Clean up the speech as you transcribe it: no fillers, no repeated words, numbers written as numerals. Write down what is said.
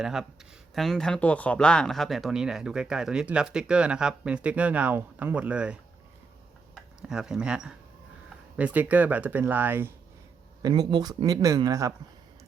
นะครับ ทั้งตัวขอบล่างนะครับเนี่ยตัวนี้เนี่ยดูใกล้ๆ ตัวนี้รับสติ๊กเกอร์นะครับ เป็นสติ๊กเกอร์เงาทั้งหมดเลย นะครับเห็นไหมฮะ เป็นสติ๊กเกอร์แบบจะเป็นลาย เป็นมุกๆนิดนึงนะครับ